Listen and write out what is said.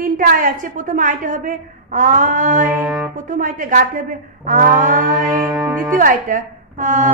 তিনটা আয় আছে। প্রথম আয়টা হবে আয়, প্রথম আয়টা গাতে হবে আয়, দ্বিতীয় আয়টা।